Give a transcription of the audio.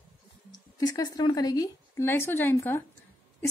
किसका स्त्रवण करेगी? लाइसोजाइम का।